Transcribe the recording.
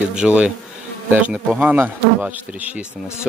Бджоли теж непогана. 2, 4, 6 на 7.